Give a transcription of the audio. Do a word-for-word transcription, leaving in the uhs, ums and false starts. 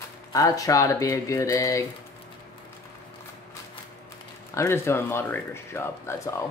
I try to be a good egg. I'm just doing a moderator's job, that's all.